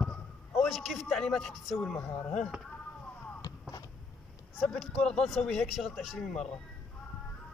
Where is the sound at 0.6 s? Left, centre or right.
Centre.